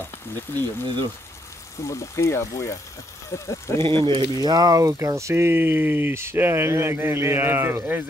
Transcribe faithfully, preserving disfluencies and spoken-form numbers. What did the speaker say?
נקלי מדרוך. כמו דחי אבויה. הנה אליהו קרשיש, יאללה אליהו. איזה.